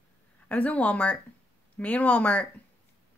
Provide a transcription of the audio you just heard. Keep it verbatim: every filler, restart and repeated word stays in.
I was in Walmart. Me and Walmart.